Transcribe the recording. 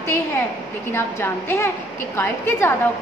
हैं। लेकिन आप जानते हैं कि काइट के ज़्यादा।